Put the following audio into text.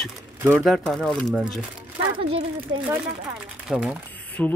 Dörder tane alın bence. Ben sana cevizi sevmiyorum. Dörder tane. Tamam. Sulu.